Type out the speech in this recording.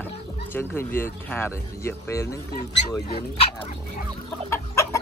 អញ្ចឹងឃើញវាខាតរយៈពេលហ្នឹងគឺធ្វើឲ្យយើងនឹងខាត។